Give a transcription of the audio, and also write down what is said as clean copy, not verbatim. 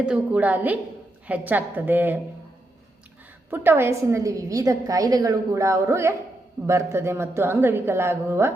ಕೂಡ ಅಲ್ಲಿ ಹೆಚ್ಚಾಗ್ತದೆ. ಪುಟ್ಟ ವಯಸ್ಸಿನಲ್ಲಿ ವಿವಿಧ ಕಾಯಿಲೆಗಳು ಕೂಡ ಅವರಿಗೆ ಬರ್ತದೆ ಮತ್ತು ಅಂಗವಿಕಲ ಆಗುವ.